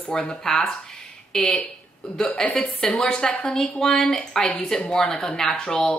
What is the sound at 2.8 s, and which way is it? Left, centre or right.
Speech, centre.